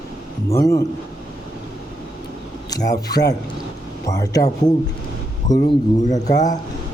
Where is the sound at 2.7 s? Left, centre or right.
Centre.